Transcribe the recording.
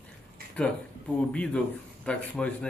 Так, пообідав, так смачно.